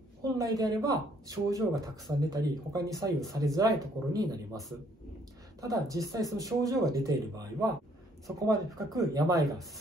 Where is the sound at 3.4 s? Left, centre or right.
Centre.